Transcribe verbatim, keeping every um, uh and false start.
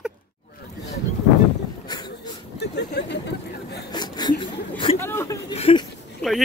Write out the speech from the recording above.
Like.